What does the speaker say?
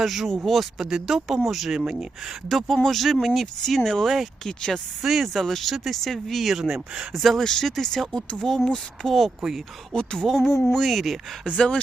Кажу: Господи, допоможи мені в ці нелегкі часи залишитися вірним, залишитися у Твому спокої, у Твому мирі, залишитися.